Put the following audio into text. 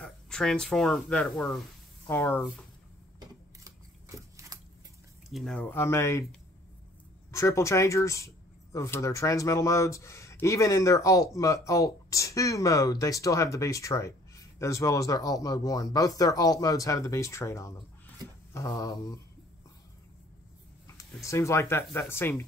Transform that were are, you know, I made triple changers for their Transmetal modes. Even in their alt 2 mode, they still have the beast trait, as well as their alt mode 1. Both their alt modes have the beast trait on them. It seems like that seemed